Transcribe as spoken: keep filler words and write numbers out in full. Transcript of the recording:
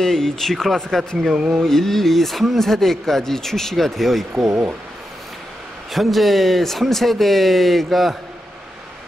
이 G클래스 같은 경우 일, 이, 삼 세대까지 출시가 되어 있고, 현재 삼 세대가